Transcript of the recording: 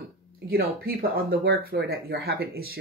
You know, people on the work floor that you're having issues.